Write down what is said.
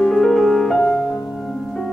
(no speech)